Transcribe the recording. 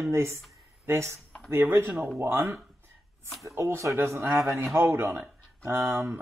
The original one also doesn't have any hold on it.